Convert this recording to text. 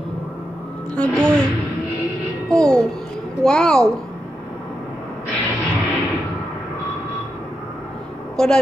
I'm going. Oh, wow. But I